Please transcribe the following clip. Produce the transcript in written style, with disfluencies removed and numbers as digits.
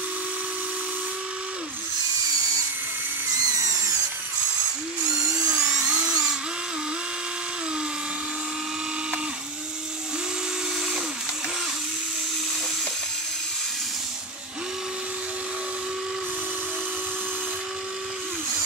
(no speech)